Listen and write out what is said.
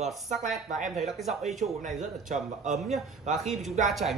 Sắc nét. Và em thấy là cái giọng echo này rất là trầm và ấm nhá. Và khi mà chúng ta trải